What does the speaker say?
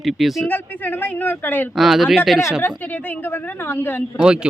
Piece. Single piece வேணுமா, இன்னொரு கடை இருக்கு. அந்த அது retail shop. கடை Address தெரியாது, இங்க வந்து நான் அங்க அனுப்புறேன். ஓகே.